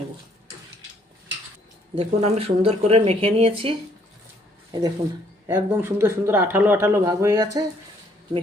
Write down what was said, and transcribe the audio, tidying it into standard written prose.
দেখুন আমি সুন্দর করে মেখে নিয়েছি। এই দেখুন একদম সুন্দর সুন্দর আঠালো আঠালো ভাব হয়ে গেছে।